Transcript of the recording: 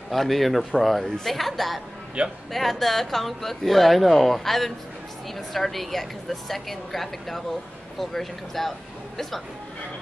On the Enterprise. They had that. Yep. They had the comic book. Yeah, I know. I haven't even started it yet because the second graphic novel full version comes out this month.